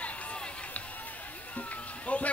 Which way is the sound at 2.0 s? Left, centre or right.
Left.